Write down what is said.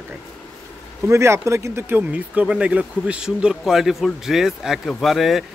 তো মেবি আপনারা কিন্তু কেউ মিস করবেন না, এগুলো খুবই সুন্দর কোয়ালিটিফুল ড্রেস, একেবারে।